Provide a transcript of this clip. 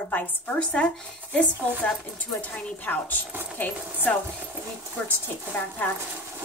Vice versa, this folds up into a tiny pouch. Okay, so if you were to take the backpack,